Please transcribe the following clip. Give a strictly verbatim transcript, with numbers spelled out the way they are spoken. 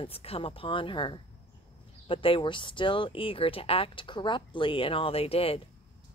Come upon her. But they were still eager to act corruptly in all they did.